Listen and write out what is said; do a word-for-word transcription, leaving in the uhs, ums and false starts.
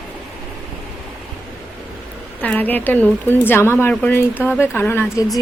তার আগে একটা নতুন জামা বার করে নিতে হবে, কারণ আজকের যে।